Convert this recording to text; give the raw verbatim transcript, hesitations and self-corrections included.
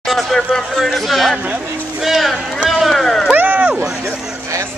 From Good job, man. Ben Miller. Woo!